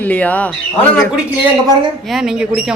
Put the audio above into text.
இல்லையா? ஆனா நான் குடிக்கலையே, இங்க பாருங்க. ஏன் நீங்க குடிக்க?